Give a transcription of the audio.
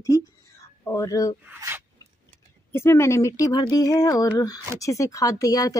थी और इसमें मैंने मिट्टी भर दी है और अच्छे से खाद तैयार कर।